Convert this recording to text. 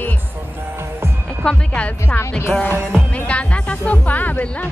Es complicado, es complicado. Me encanta esta sofá, ¿verdad?